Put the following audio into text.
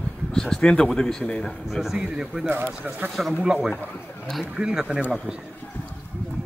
ꯁꯁꯇꯦꯟ ꯇꯧꯒꯗꯒꯦ ꯁꯤꯅꯦ ꯑꯩꯅ ꯁꯥꯔ, ꯁꯤꯒꯤꯗꯤ ꯑꯩꯈꯣꯏꯅ ꯁꯤꯗ ꯁ꯭ꯇ꯭ꯔꯛꯆꯔ ꯑꯃꯨꯛ ꯂꯥꯛꯑꯣꯏꯕ, ꯑꯣꯟꯂꯤ ꯒ꯭ꯔꯤꯜ ꯈꯛꯇꯅꯦꯕ ꯂꯥꯛꯇꯣꯏꯁꯦ꯫